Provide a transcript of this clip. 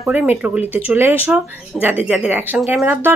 করে মেট্রোগলিতে চলে এসো, যাদের যাদের অ্যাকশন ক্যামেরার দরকার।